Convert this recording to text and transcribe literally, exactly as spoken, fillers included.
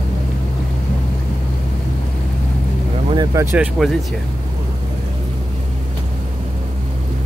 Rămâne pe aceeași poziție.